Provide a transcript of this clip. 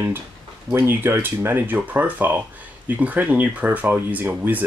And when you go to manage your profile, you can create a new profile using a wizard.